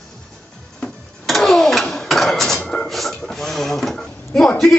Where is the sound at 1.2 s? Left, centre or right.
Centre.